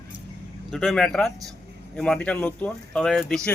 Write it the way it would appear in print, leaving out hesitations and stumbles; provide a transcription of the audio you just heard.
দুটোই ম্যাটরাজ। এই মাদিটা নতুন, তবে দেশি।